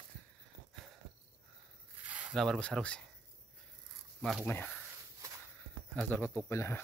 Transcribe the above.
Rubber bwsa rok se. Ma huknai. Asdor ko tok paila ha.